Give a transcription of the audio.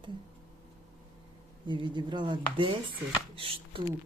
Я відібрала 10 штук.